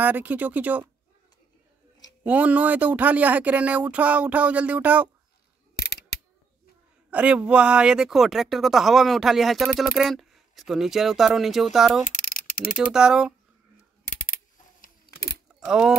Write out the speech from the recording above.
अरे खींचो खींचो। ओ नो, ये तो उठा लिया है क्रेन ने। उठाओ उठाओ जल्दी उठाओ। अरे वाह, ये देखो ट्रैक्टर को तो हवा में उठा लिया है। चलो चलो क्रेन, इसको नीचे उतारो, नीचे उतारो, नीचे उतारो। ओ।